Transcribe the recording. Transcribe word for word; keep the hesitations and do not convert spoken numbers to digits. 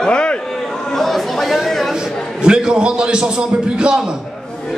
Ouais. Vous voulez qu'on rentre dans les chansons un peu plus graves?